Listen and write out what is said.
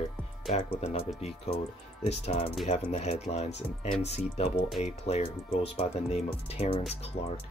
Back with another decode. This time we have in the headlines an NCAA player who goes by the name of Terrence Clarke.